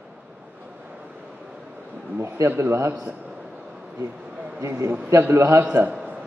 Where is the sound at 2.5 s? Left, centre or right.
Right.